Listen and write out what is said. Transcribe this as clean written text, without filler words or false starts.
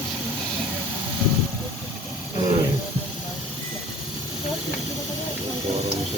গরম।